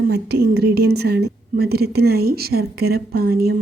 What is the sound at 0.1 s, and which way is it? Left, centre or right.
A woman's voice, right.